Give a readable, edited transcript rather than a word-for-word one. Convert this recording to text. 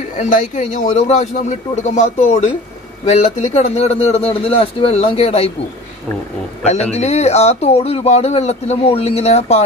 ഉണ്ടായി കഴിഞ്ഞാൽ ഓരോ പ്രാവശ്യം നമ്മൾ ഇട്ട് കൊടുക്കുമ്പോൾ ആ തോട് വെള്ളത്തിൽ കിടന്ന് കിടന്ന് കിടന്ന് കിടന്ന് ലാസ്റ്റ് വെള്ളം കേടായി പോകും. അല്ലെങ്കിൽ ആ തോട് ഒരുപാട് വെള്ളത്തിന്റെ മുകളിൽ ഇങ്ങനെ.